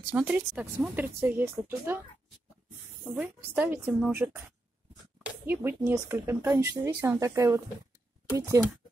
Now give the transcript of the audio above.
Смотрите, так смотрится, если туда вы ставите ножик. И быть несколько. Ну, конечно, здесь она такая вот, видите,